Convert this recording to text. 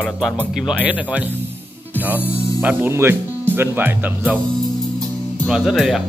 Là toàn bằng kim loại hết này các bác nhé. Đó, bát 40, gân vải tẩm dầu. Loa rất là đẹp.